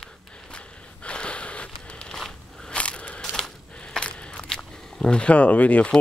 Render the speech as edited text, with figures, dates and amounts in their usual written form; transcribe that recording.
I can't really afford